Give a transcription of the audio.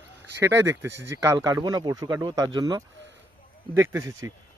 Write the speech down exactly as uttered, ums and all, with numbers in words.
সেটাই দেখতেছি যে কাল কাটবো না পরশু কাটবো, তার জন্য দেখতে এসেছি।